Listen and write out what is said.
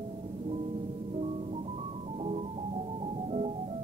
(no speech)